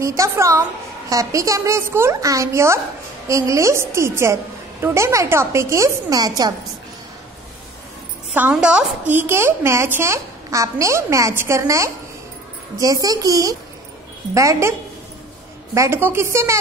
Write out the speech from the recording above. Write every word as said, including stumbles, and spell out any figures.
Neeta from Happy Cambridge School. I am your English teacher. Today my topic is matchups. Sound of E के match है, आपने match करना है। जैसे कि बेड, बेड को किससे मैच?